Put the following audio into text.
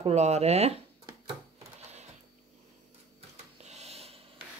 Culoare.